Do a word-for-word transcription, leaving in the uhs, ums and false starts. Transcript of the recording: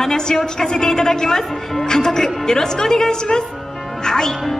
話を聞かせていただきます。監督、よろしくお願いします。はい。